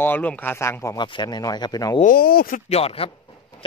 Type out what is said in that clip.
รวมค่าสร้างพร้อมครับ แสนน้อยๆ ครับพี่น้อง โอ้ สุดยอดครับ